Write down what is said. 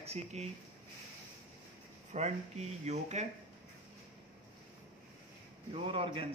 Maxi की front की योक है, प्योर ऑर्गेन्जा।